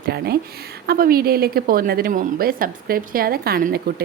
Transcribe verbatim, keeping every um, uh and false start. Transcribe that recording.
ആണ്. അപ്പോൾ വീഡിയോയിലേക്ക് പോകുന്നതിന് മുമ്പ് സബ്സ്ക്രൈബ് ചെയ്യാതെ കാണുന്ന കൂട്ടുകാർ.